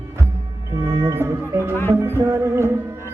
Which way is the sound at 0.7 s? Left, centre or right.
Right.